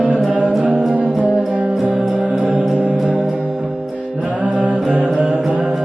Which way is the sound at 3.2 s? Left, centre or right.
Centre.